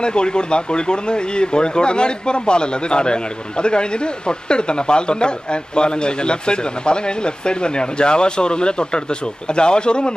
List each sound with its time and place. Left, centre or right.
0.0 s speech: left